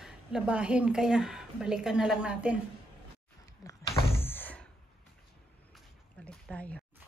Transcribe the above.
Labahin, kaya balikan na lang natin. Lakas. Balik tayo.